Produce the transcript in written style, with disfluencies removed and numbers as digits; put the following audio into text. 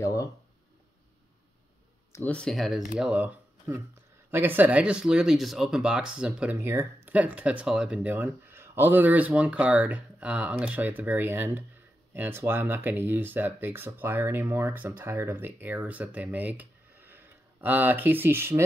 Yellow. The listing hat is yellow. Like I said, I just literally just open boxes and put them here. That's all I've been doing. Although there is one card I'm going to show you at the very end, and it's why I'm not going to use that big supplier anymore, because I'm tired of the errors that they make. Casey Schmitt.